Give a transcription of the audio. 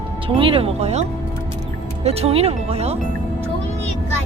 종이를 먹어요? 왜 종이를 먹어요? 종이가.